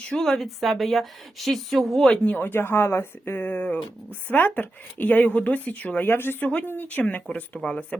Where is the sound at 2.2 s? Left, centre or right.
Left.